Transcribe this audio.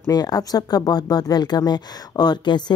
में आप सबका बहुत बहुत welcome है। और कैसे